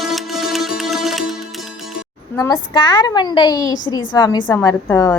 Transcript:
नमस्कार मंडळी, श्री स्वामी समर्थ.